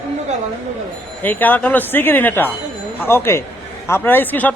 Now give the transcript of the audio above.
এই কালারটা হলো সিগ্রিন এটা। ওকে, আপনারা স্ক্রিনশট।